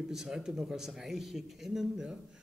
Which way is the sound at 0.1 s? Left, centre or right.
Centre.